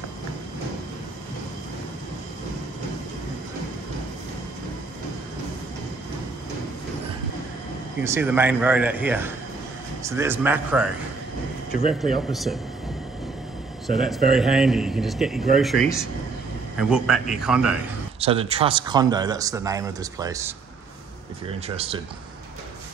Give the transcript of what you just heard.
You can see the main road out here. So there's Makro directly opposite. So that's very handy. You can just get your groceries and walk back to your condo. So the Trust Condo, that's the name of this place, if you're interested.